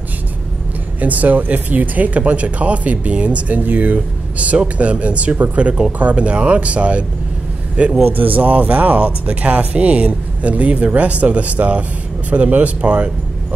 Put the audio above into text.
And so if you take a bunch of coffee beans and you soak them in supercritical carbon dioxide, it will dissolve out the caffeine and leave the rest of the stuff, for the most part,